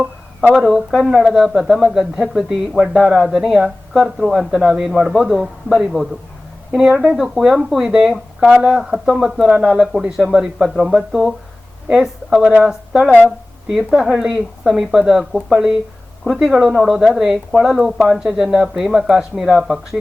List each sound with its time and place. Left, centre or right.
0.5 s speech: centre
3.6 s a woman's voice: centre